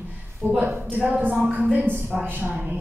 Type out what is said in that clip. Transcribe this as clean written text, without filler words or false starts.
But what developers aren't convinced by shiny.